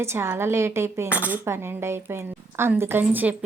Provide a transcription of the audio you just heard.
చాలా లేట్ అయిపోయింది, 12 అయిపోయింది. అందుకని చెప్పి.